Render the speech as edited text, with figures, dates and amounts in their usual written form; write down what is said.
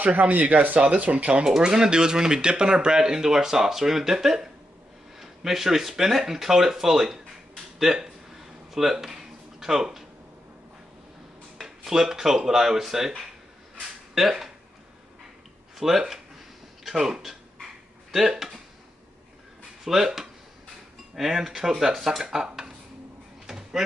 Sure how many of you guys saw this one coming, but what we're going to do is we're going to be dipping our bread into our sauce. So we're going to dip it, make sure we spin it and coat it fully. Dip, flip, coat. Flip, coat, what I always say. Dip, flip, coat. Dip, flip, and coat that sucker up. We're